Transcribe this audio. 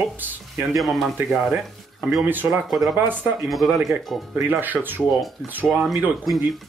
Ops, e andiamo a mantecare. Abbiamo messo l'acqua della pasta in modo tale che, ecco, rilascia il suo amido e quindi